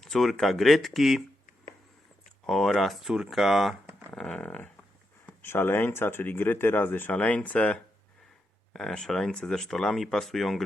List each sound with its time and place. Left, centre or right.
0.0 s speech: centre
2.5 s speech: centre
4.1 s a sound: centre
4.4 s a sound: left
5.4 s speech: left
8.7 s speech: centre